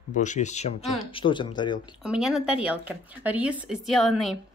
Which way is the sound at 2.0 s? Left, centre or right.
Centre.